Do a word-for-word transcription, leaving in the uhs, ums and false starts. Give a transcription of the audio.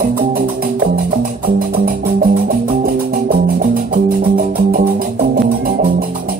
(no speech)